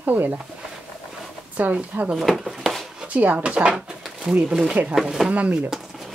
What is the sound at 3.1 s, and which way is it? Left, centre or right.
Speech, right.